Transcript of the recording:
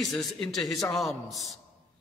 Jesus into his arms.